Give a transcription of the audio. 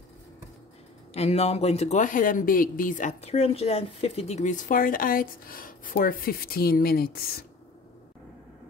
And now I'm going to go ahead and bake these at 350 degrees Fahrenheit for 15 minutes.